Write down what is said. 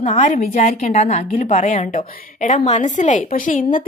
ആരും വിചാരിക്കണ്ടെന്ന് അഖിൽ പറയാം കേട്ടോ. എടാ മനസ്സിലായി, പക്ഷെ ഇന്നത്തെ